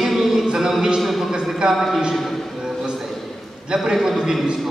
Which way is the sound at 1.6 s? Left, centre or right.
Centre.